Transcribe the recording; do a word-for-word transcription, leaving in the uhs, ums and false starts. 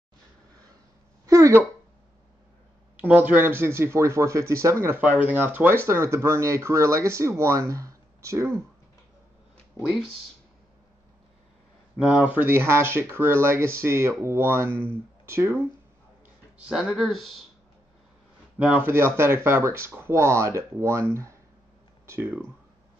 Here we go. Multi-random C N C forty-four fifty-seven. Going to fire everything off twice, starting with the Bernier Career Legacy. One, two. Leafs. Now for the Hasek Career Legacy, one, two. Senators. Now for the Authentic Fabrics Quad, one, two.